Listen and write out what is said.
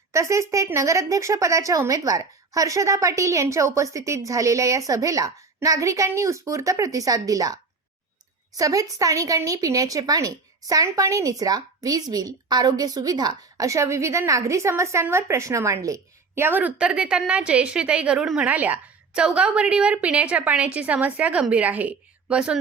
तसेच थेट नगराध्यक्ष पदाच्या उमेदवार हर्षदा पाटील यांच्या उपस्थितीत झालेल्या या सभेला नागरिकांनी उत्स्फूर्त प्रतिसाद दिला. सभेत स्थानिकांनी पिण्याचे पाणी, सांडपाणी निचरा, वीज बिल, आरोग्य सुविधा अशा विविध नागरी समस्यांवर प्रश्न मांडले. यावर उत्तर देताना जयश्रीताई गरुड म्हणाल्या, चौगाव बर्डीवर पिण्याच्या पाण्याची समस्या गंभीर आहे. वसुंधरा.